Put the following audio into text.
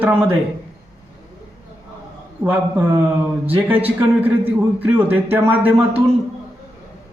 क्षेत्रामध्ये जे काही चिकन विक्री विक्री होते त्या माध्यमातून.